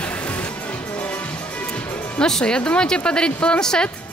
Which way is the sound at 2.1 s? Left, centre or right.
Centre.